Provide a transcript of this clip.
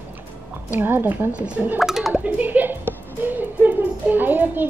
Nggak ada kan sisir? Ayo.